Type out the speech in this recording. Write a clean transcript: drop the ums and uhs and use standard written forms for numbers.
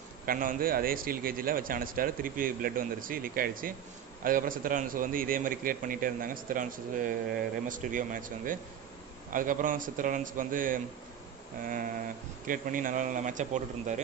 கண்ணை வந்து அதே ஸ்டீல் கேஜில் வச்சு அணைச்சிட்டாரு. திருப்பி பிளட் வந்துருச்சு, லீக் ஆகிடுச்சு. அதுக்கப்புறம் செத் ராலின்ஸ் வந்து இதே மாதிரி க்ரியேட் பண்ணிகிட்டே இருந்தாங்க. செத் ராலின்ஸ் ரே மிஸ்டீரியோ மேட்ச் வந்து. அதுக்கப்புறம் செத் ராலின்ஸ்க்கு வந்து க்ரியேட் பண்ணி நல்லா நல்லா மேட்சாக போட்டுட்டு இருந்தார்.